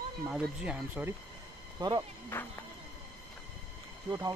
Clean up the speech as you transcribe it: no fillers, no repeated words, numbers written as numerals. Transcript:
Mahadevji, I'm sorry. तर त्यो ठाउँ।